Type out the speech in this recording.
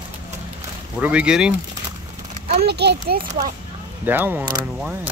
What are we getting? I'm going to get this one. That one, why?